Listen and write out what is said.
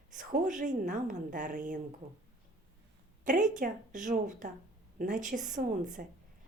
схожий на мандаринку. Третя жовта, наче сонце.